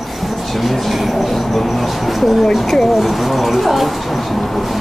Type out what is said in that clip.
Oh my God.